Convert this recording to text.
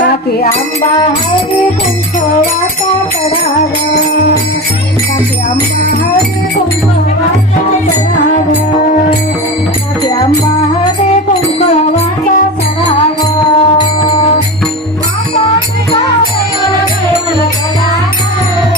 काकी आंबा हळदी कुंकवाचा सडा ग, काकी आंबा हळदी कुंकवाचा सडा ग, काकी आंबा हळदी कुंकवाचा सडा ग.